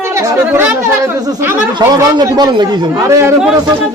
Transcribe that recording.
সবাই বলেন না, কি বলেন না কি? আরে এর উপরে।